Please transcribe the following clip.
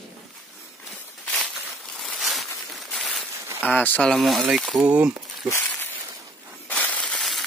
Assalamualaikum.